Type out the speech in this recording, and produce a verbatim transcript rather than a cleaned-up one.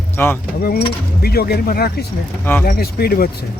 હા. હવે હું બીજો ગેરમાં રાખીશ ને હા. એટલે આની સ્પીડ વધશે.